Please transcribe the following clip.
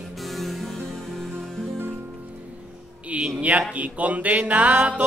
Iñaki condenado.